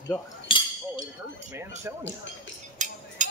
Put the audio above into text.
Duck. Oh, it hurts, man. I'm telling you.